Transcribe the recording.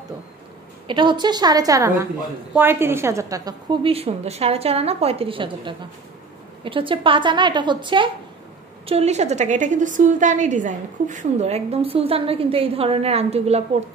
তো এটা হচ্ছে 4.5 আনা, 35,000 টাকা। খুবই সুন্দর, 4.5 আনা 35,000 টাকা। এটা হচ্ছে 5 আনা, এটা হচ্ছে 40,000 টাকা। এটা কিন্তু সুলতানি ডিজাইন, খুব সুন্দর, একদম সুলতানরা কিন্তু এই ধরনের আংটিগুলো পরতো।